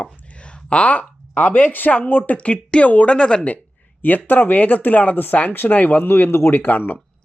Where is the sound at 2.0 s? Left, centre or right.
Left.